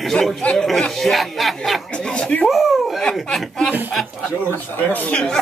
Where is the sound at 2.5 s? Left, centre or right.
Centre.